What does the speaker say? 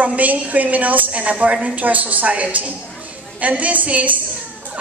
From being criminals and a burden to our society. And this is